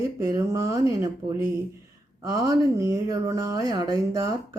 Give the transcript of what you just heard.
பெருமான் என பொலி ஆலு நீழலுனாய் அடைந்தார்க்கு.